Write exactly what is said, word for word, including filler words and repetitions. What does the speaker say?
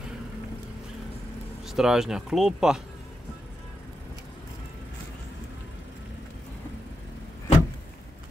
Stražnja klupa.